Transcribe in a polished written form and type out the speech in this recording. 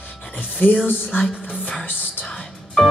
And it feels like the first time.